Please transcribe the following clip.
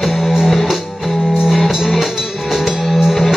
(no speech)